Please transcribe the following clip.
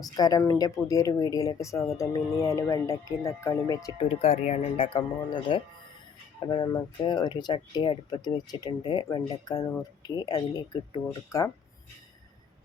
നമസ്കാരം, എന്റെ പുതിയൊരു വീഡിയോയിലേക്ക് സ്വാഗതം. ഇന്ന് ഞാൻ വെണ്ടയ്ക്കയും തക്കാളിയും വെച്ചിട്ടൊരു കറിയാണ് ഉണ്ടാക്കാൻ പോകുന്നത്. അപ്പോൾ നമുക്ക് ഒരു ചട്ടി അടുപ്പത്ത് വെച്ചിട്ടുണ്ട്. വെണ്ടക്ക നുറുക്കി അതിലേക്ക് ഇട്ട് കൊടുക്കാം.